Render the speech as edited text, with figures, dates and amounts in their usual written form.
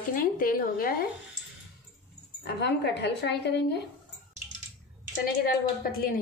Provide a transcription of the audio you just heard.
कि नहीं, तेल हो गया है। अब हम कटहल फ्राई करेंगे। चने की दाल बहुत पतली नहीं।